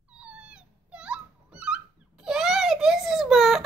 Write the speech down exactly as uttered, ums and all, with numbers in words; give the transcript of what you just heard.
Yeah, this is my.